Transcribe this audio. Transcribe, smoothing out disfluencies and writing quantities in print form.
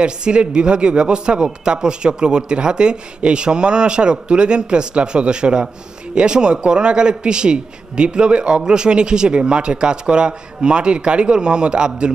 সিলেট বিভাগীয় ব্যবস্থাপক তাপস চক্রবর্তীর হাতে এই সম্মাননা স্মারক তুলে দেন প্রেস ক্লাব সদস্যরা। এ সময় করোনাকালে কৃষি বিপ্লবে অগ্রসৈনিক হিসেবে মাঠে কাজ করা মাটির কারিগর মোহাম্মদ আব্দুল।